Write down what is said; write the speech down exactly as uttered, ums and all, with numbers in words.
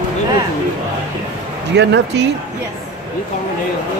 Did you get enough to eat? Yes.